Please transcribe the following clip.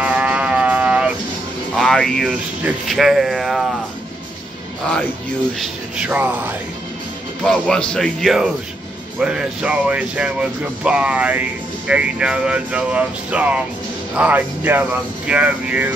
I used to care. I used to try. But what's the use when it's always end with goodbye? Ain't another love song I never give you.